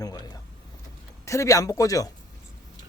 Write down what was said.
거예요. 테레비 안 볼 거죠?